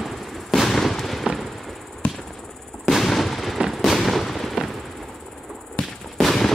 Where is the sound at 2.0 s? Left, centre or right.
Left.